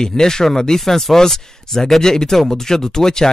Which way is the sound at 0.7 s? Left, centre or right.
Centre.